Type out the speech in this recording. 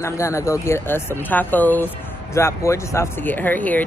I'm gonna go get us some tacos, drop Gorgeous off to get her hair.